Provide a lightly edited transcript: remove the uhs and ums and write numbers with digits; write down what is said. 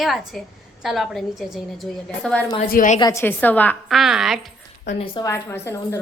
કેવા છે? ચાલો, આપણે નીચે જઈને જોઈએ. સવારમાં હજી વાગ્યા છે 8:15 અને 8:15માં છે ને ઉંદર.